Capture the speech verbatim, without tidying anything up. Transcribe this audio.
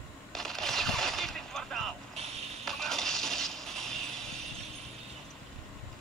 Очистить квартал!